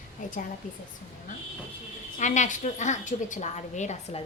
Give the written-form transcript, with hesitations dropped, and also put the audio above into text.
అవి చాలా పీసెస్ ఉన్నాయి. అండ్ నెక్స్ట్ చూపించలా, అది వేరే అసలు అది.